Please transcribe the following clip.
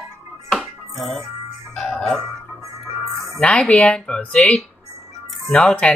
Up. 9 p.m. Proceed. No 10.